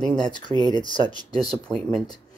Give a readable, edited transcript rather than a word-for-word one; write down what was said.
That's created such disappointment.